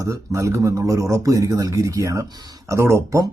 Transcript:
അത് നൽകുമെന്നുള്ള ഒരു ഉറപ്പ് എനിക്ക് നൽകിയിരിക്കുകയാണ്. അതോടൊപ്പം